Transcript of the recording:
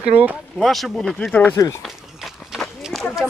Круг. Ваши будут, Виктор Васильевич.